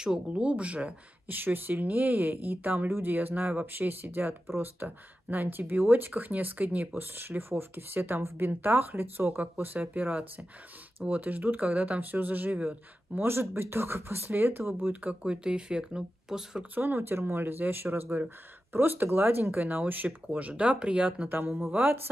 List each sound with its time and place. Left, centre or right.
0.3 s speech: right
13.2 s speech: right; by 16.6 s centre
16.7 s speech: right; by 21.3 s centre
21.3 s speech: right